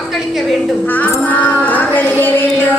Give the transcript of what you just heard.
வாக்களிக்க வேண்டும். வாக்களிக்க வேண்டும்.